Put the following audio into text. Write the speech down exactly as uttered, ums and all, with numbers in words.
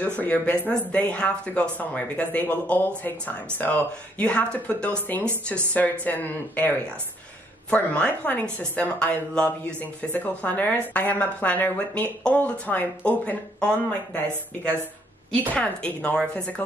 For your business, they have to go somewhere because they will all take time. So you have to put those things to certain areas. For my planning system, I love using physical planners. I have my planner with me all the time, open on my desk, because you can't ignore a physical